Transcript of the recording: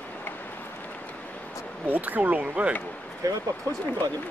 뭐 어떻게 올라오는 거야 이거? 대갈박 터지는 거 아니야?